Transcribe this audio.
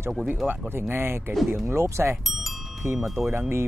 Cho quý vị các bạn có thể nghe cái tiếng lốp xe khi mà tôi đang đi.